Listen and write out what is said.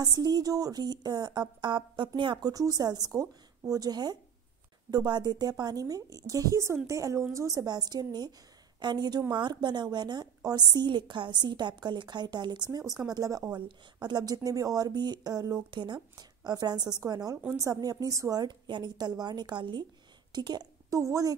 असली जो आप अपने आप को ट्रू सेल्स को वो जो है डुबा देते हैं पानी में। यही सुनते अलोंजो सेबेस्टियन ने, एंड ये जो मार्क बना हुआ है ना और सी लिखा है, सी टाइप का लिखा है इटैलिक्स में, उसका मतलब है ऑल, मतलब जितने भी और भी लोग थे ना Francisco and all, उन सब ने अपनी स्वर्ड यानी कि तलवार निकाल ली, ठीक है। तो वो देख।